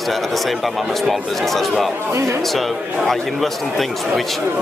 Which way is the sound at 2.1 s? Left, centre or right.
Right.